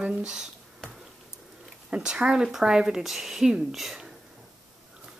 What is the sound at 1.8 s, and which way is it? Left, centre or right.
A woman's voice, centre.